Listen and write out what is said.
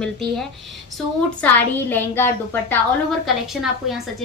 मिलती है। Suit, sari, lehenga, dupatta, all over collection आपको यहाँ सचिन।